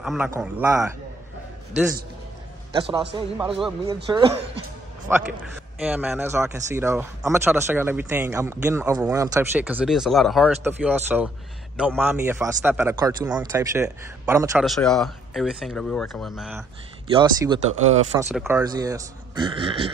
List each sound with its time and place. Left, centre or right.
0.0 s speech: centre
2.7 s speech: centre
14.8 s speech: centre
17.1 s speech: centre